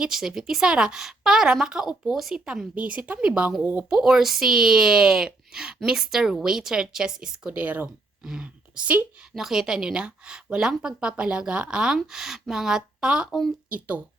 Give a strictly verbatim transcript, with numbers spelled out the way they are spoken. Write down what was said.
Si V P Sara para makaupo si Tambi. Si Tambi ba ang uupo or si Mister Waiter Chiz Escudero? Mm. See, nakita niyo na, walang pagpapalaga ang mga taong ito.